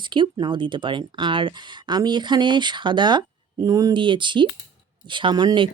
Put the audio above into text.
Cube নাও দিতে পারেন। আর আমি এখানে সাদা নুন দিয়েছি সামান্য।